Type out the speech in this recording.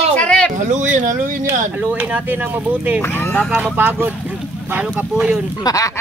Sarip! Haluin, haluin yan. Haluin natin ang mabuti. Baka mapagod. Paano ka po yun?